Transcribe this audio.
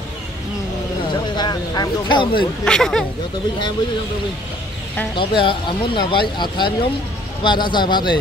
អញ្ចឹងថាថែមយក ថែមវិញយកទៅវិញថែមវិញយកទៅវិញដល់ពេលអាមុនអាវាយអាថែមខ្ញុំវាដាក់ខ្សែបាត់ទេ។